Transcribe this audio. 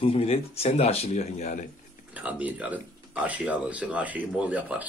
Yemin et. Sen de aşılıyorsun yani. Tabii canım. Aşıyı alırsın, aşıyı bol yaparsın.